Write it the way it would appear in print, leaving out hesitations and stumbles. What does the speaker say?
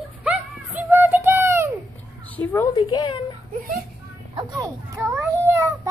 Huh? She rolled again. She rolled again. Okay, go here.